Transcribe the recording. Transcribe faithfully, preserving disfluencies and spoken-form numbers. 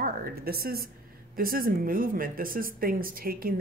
This is, this is movement. This is things taking